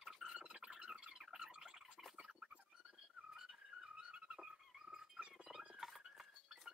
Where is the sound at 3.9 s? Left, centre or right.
Right.